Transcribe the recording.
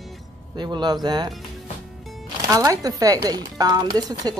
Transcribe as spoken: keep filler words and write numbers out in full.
They will love that. I like the fact that um, this particular